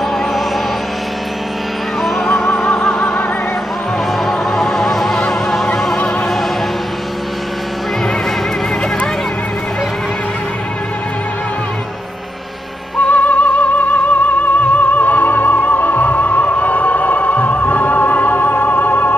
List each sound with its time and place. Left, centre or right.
2.2 s music: left
4.3 s music: centre
13.1 s music: left